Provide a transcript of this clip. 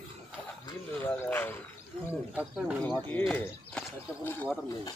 నీళ్ళు బాగా first time కదా వాటర్, నుంచి వాటర్ లేదు.